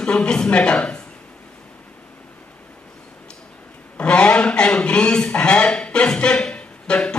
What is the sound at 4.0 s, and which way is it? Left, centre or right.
Speech, centre.